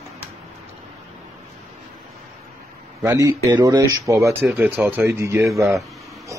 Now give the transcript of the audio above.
ولی error ش بابت قطعات های دیگه و.